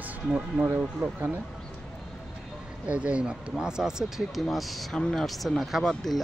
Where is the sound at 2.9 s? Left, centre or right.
Centre.